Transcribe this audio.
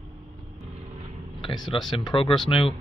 Okay, so that's in progress now.